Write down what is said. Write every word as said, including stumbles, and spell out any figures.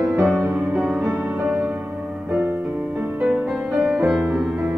(no speech)